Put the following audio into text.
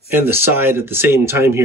and the side at the same time here.